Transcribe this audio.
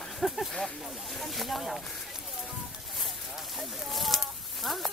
跟住悠遊。啊！